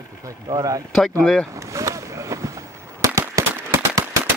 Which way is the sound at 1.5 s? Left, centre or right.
Right.